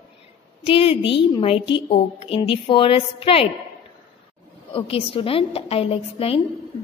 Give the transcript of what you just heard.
Till the mighty oak in the forest pride. Okay student, I'll explain.